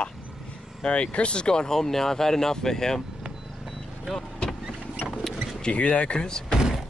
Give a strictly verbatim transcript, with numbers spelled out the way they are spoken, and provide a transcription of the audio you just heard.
All right, Chris is going home now. I've had enough of him. Did you hear that, Chris?